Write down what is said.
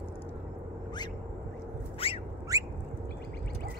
(no speech)